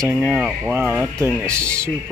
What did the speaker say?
Thing out. Wow, that thing is super.